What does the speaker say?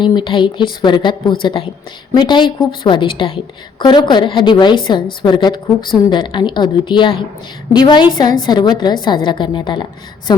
मिठाई थेट स्वर्गात पोहोचत आहे. मिठाई खूप स्वादिष्ट आहेत. खरोखर हा दिवाळी सण स्वर्गात खूप सुंदर आणि अद्वितीय आहे. दिवाळी सण सर्वत्र साजरा करण्यात आला.